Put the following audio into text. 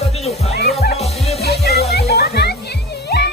ที่อยู่ภายรอบนอกรีบเรียกรางวัลกันเลยครับผม